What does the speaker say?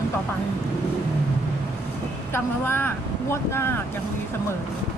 ต่อไป จำไว้ว่างวดหน้ายังมีเสมอ